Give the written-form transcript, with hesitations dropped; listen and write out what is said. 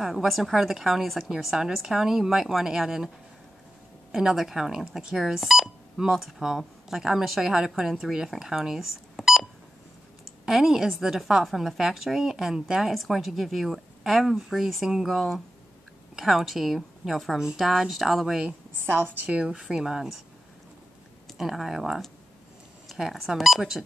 western part of the county is like near Saunders County, you might want to add in another county. Like here's multiple. Like I'm going to show you how to put in 3 different counties. Any is the default from the factory, and that is going to give you every single county, you know, from Dodge all the way south to Fremont in Iowa. Okay, so I'm going to switch it.